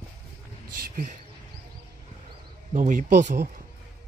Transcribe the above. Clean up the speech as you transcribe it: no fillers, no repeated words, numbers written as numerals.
집이 너무 이뻐서.